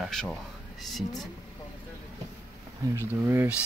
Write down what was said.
Actual seats. Here's the rear.